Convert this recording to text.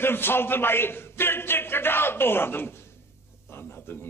Saldırmayı bir doğradım. Anladım.